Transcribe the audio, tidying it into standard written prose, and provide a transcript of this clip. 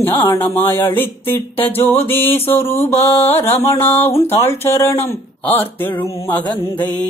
ஞானமாய் அளித்திட்ட ஜோதி சொரூபா ரமணா உன் தாழ்ச்சரணம். ஆர்த்தெழும் அகந்தை.